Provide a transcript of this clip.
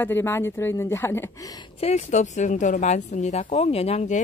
들이 많이 들어있는지 안에 셀 수도 없을 정도로 많습니다. 꼭 영양제.